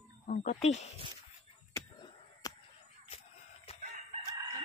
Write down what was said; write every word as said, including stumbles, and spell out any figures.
Ang kati.